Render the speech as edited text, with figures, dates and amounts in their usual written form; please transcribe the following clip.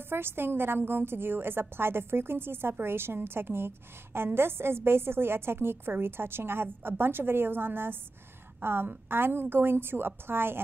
The first thing that I'm going to do is apply the frequency separation technique, and this is basically a technique for retouching. I have a bunch of videos on this. I'm going to apply an